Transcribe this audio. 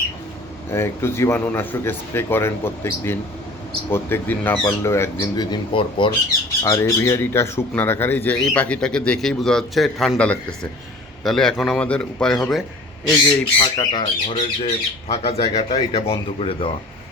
একটু জীবাণুনাশক স্প্রে করেন প্রত্যেক দিন, প্রত্যেক দিন না পারলেও একদিন দুই দিন পর পর। আর এভিয়ারিটা শুকনা রাখার, এই যে এই পাখিটাকে দেখেই বোঝা যাচ্ছে ঠান্ডা লাগতেছে। তাহলে এখন আমাদের উপায় হবে এই যে এই ফাঁকাটা, ঘরের যে ফাঁকা জায়গাটা, এটা বন্ধ করে দেওয়া।